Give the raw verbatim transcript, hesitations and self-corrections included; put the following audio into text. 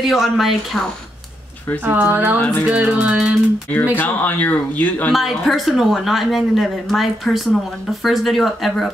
Video on my account. First Oh, that one's a good one. Make Your account sure- on your you on My your own? personal one, not Emmanuel Nevin. My personal one. The first video I've ever